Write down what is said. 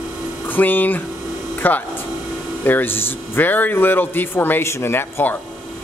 Clean cut. There is very little deformation in that part.